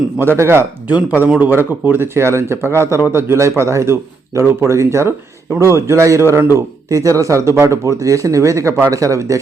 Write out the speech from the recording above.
మొదటగా జూన్ 13 వరకు పూర్తి చేయాలని చెప్పగా ఆ తర్వాత జూలై 15 గడువు పొడిగించారు. ఇప్పుడు జూలై 22 టీచర్ల సర్దుబాటు పూర్తి చేసి నివేదిక పాఠశాల విద్యా.